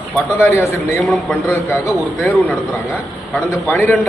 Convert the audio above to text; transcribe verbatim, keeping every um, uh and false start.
பட்டதாரி ஆசிரியர் நியமனம் பண்றதுக்காக ஒரு தேர்வு நடத்துறாங்க. கடந்த பனிரெண்டு.